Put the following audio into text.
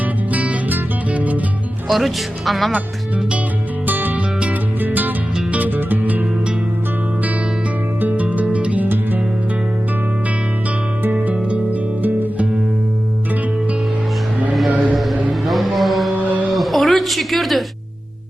Oruç anlamaktır. Oruç şükürdür.